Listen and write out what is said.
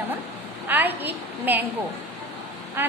যেমন I eat mango.